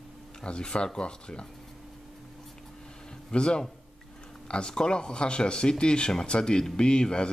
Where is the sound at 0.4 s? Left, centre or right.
Left.